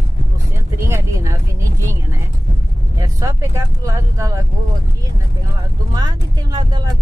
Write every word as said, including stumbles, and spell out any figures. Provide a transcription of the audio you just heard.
No centrinho ali, na avenidinha, né? É só pegar pro lado da lagoa aqui, né? Tem o lado do mar e tem o lado da lagoa.